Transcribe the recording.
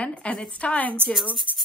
And it's time to